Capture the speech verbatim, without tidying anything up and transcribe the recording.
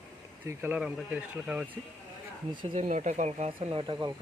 দুই কালার আমরা ক্রিস্টাল খাওয়াচ্ছি। নিচে যে নয়টা কলকা আছে, নয়টা কলকা।